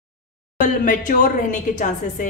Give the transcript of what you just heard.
Mature रहने के chances है।